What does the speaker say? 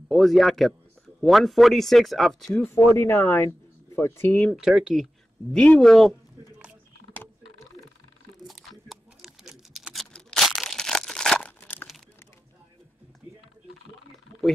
Ozyakip. 146 of 249 for Team Turkey. D-Will. We